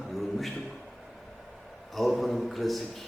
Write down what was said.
Yorulmuştuk. Avrupa'nın klasik